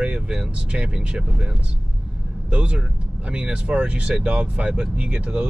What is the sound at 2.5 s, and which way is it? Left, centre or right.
Speech, right.